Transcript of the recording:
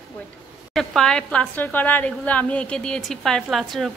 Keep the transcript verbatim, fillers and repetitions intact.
Wait, পায়ে plaster করা, আর এগুলো আমি এঁকে দিয়েছি পায়ে প্লাস্টার।